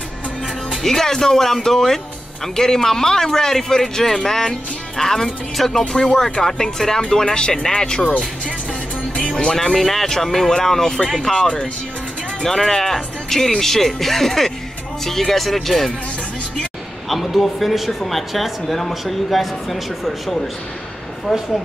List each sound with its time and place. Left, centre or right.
0.8 s speech: centre
9.1 s speech: left
9.8 s speech: centre
17.1 s speech: centre